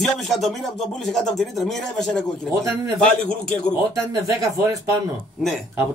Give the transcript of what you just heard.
2,5 εκατομμύρια που τον πούλησε κάτω από τη ρήτρα. Μη ρεύεσαι, ρε κόκκινε. Πάλι γρου και γρου. Όταν είναι 10 φορές πάνω από